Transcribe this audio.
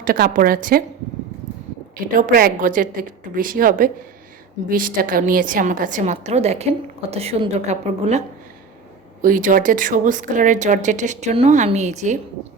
একটা কাপড় আছে, এটাও প্রায় এক গজের থেকে একটু বেশি হবে, 20 টাকা নিয়েছে আমার কাছে মাত্র। দেখেন কত সুন্দর কাপড়গুলো। ওই জর্জেট, সবুজ কালারের জর্জেটের জন্য আমি এই যে